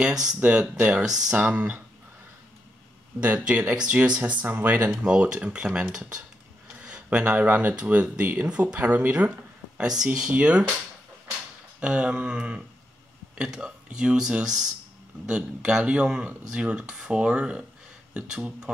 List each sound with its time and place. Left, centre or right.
0.4 s speech: right
1.0 s speech: centre
1.4 s speech: right
3.3 s speech: centre
5.0 s speech: centre
11.8 s speech: centre